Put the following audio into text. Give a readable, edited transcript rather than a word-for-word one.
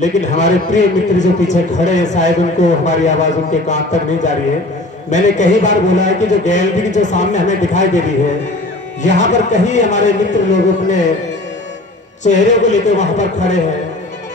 लेकिन हमारे प्रिय मित्र जो पीछे खड़े हैं, शायद उनको हमारी आवाज उनके कान तक नहीं जा रही है। मैंने कई बार बोला है कि जो गैलरी जो सामने हमें दिखाई दे रही है, यहाँ पर कहीं हमारे मित्र लोग अपने चेहरे को लेकर वहां पर खड़े हैं।